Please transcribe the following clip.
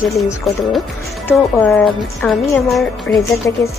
Use করতে পারো। তো আমি আমার রেজারটাকে।